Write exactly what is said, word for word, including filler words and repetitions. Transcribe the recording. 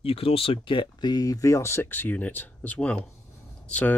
You could also get the V R six unit as well. So.